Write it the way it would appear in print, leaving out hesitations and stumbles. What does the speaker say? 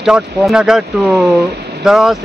Start from Nagar to Dras.